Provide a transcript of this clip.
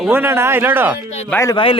ಹೂನಣ್ಣ, ಇಲ್ಲೋಡು, ಬಾಯ್ಲಿ ಬಾಯ್ಲಿ.